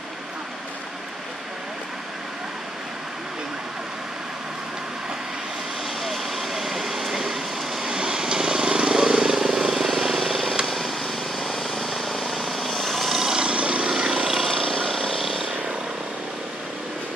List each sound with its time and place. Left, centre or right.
6.0 s vehicle: centre
7.9 s vehicle: centre
13.3 s vehicle: right
14.5 s vehicle: centre